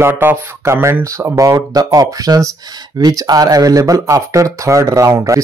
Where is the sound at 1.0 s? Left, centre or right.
Right.